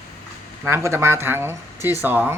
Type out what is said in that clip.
น้ำก็จะมาถังที่2